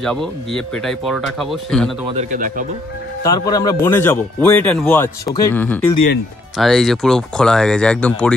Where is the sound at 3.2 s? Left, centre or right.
Centre.